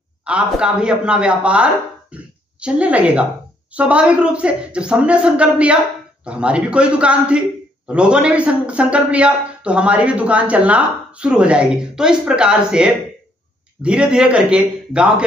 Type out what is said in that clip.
आपका भी अपना व्यापार चलने लगेगा। स्वाभाविक रूप से जब सबने संकल्प लिया तो हमारी भी कोई दुकान थी, तो लोगों ने भी संकल्प लिया तो हमारी भी दुकान चलना शुरू हो जाएगी। तो इस प्रकार से धीरे धीरे करके गांव के।